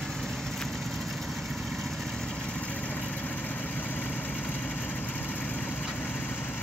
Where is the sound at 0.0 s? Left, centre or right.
Centre.